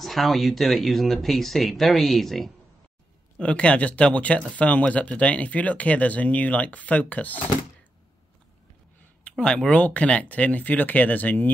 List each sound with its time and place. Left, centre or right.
0.0 s speech: centre
3.3 s speech: centre
9.2 s speech: centre